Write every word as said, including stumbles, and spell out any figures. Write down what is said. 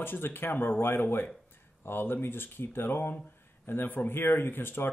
Launches the camera right away. Uh, let me just keep that on. And then from here, you can start.